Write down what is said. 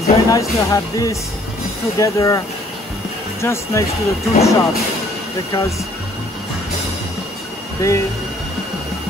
It's very nice to have this together just next to the tool shop, because they